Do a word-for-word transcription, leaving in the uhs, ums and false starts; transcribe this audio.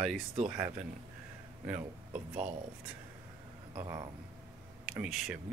Still haven't, you know, evolved. Um, I mean, shit, we